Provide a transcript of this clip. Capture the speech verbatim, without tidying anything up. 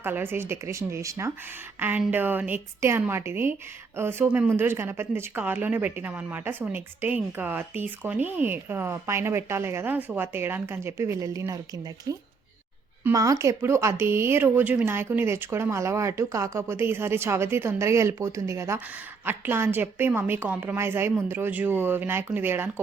Colours వేసి decoration చేసిన. And next day అనమాట ఇది. సో మేము ముందు రోజు గణపతిని తెచ్చి కార్లోనే పెట్టినాం అనమాట. So next day ఇంకా తీసుకొని పైన పెట్టాలి కదా, సో అది తేయడానికి అని చెప్పి వీళ్ళు వెళ్ళినారు కిందకి. మాకెప్పుడు అదే రోజు వినాయకుడిని తెచ్చుకోవడం అలవాటు. కాకపోతే ఈసారి చవితి తొందరగా వెళ్ళిపోతుంది కదా అట్లా అని చెప్పి మమ్మీ కాంప్రమైజ్ అయ్యి ముందు రోజు వినాయకుడిని తేయడానికి.